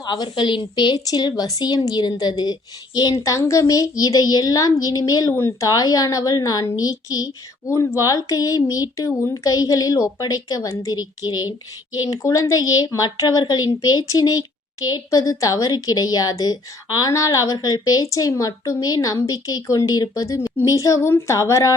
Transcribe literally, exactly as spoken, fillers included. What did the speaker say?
அவர்களின் பேச்சில் வசியம் இருந்தது. என் தங்கமே, இதையெல்லாம் இனிமேல் உன் தாயானவள் நான் நீக்கி உன் வாழ்க்கையை மீட்டு உன் கைகளில் ஒப்படைக்க வந்திருக்கிறேன். என் குழந்தையே, மற்றவர்களின் பேச்சினை கேட்பது தவறு கிடையாது. ஆனால் அவர்கள் பேச்சை மட்டுமே நம்பிக்கை கொண்டிருப்பது மிகவும் தவறான.